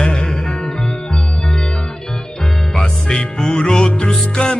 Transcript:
Passei por outros caminhos.